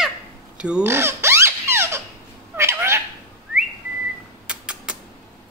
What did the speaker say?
2.